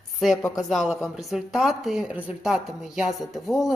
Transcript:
Все, показала вам результати. Результатами я задоволена.